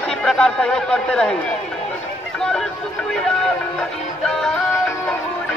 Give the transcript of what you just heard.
इसी प्रकार सहयोग करते रहेंगे।